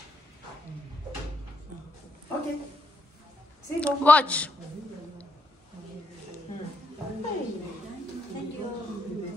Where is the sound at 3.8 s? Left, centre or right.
Centre.